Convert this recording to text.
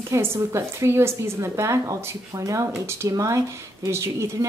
Okay, so we've got three USBs on the back, all 2.0, HDMI. There's your Ethernet.